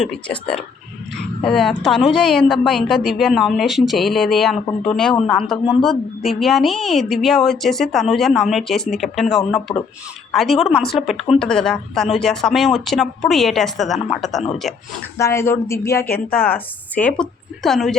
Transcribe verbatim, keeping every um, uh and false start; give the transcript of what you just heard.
చూపించేస్తారు. తనూజ ఏందబ్బా ఇంకా దివ్య నామినేషన్ చేయలేదే అనుకుంటూనే ఉన్నా. అంతకుముందు దివ్యాని దివ్య వచ్చేసి తనూజ నామినేట్ చేసింది కెప్టెన్గా ఉన్నప్పుడు. అది కూడా మనసులో పెట్టుకుంటుంది కదా తనూజ, సమయం వచ్చినప్పుడు ఏటేస్తుంది అనమాట తనూజ. దాని తోడు దివ్యాకి ఎంత సేపు తనూజ.